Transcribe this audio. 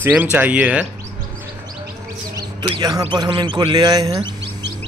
Same चाहिए है। तो यहाँ पर हम इनको ले आए हैं।